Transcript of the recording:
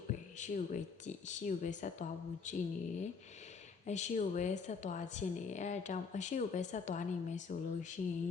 ရှေ့ကိုပဲကြည့်ရှေ့ကိုပဲဆက်သွားဖို့ကြည့်နေတယ်အရှေ့ကိုပဲဆက်သွားချင်နေတယ်အဲဒါကြောင့်အရှေ့ကိုပဲဆက်သွားနေမယ်ဆိုလို့ရှိရင်။